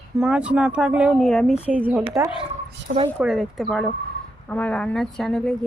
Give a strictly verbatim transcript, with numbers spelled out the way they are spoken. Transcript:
মাছ না থাকলেও নিরামিষ এই ঝোলটা সবাই করে দেখতে পারো। আমার রান্নার চ্যানেলে গিয়ে।